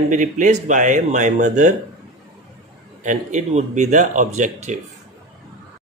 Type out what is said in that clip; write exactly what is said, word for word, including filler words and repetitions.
Be replaced by my mother, and it would be the objective.